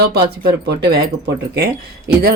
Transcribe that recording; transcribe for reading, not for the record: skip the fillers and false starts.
பாசிப்பருப்பு போட்டு வேக போட்டிருக்கேன். இதில்.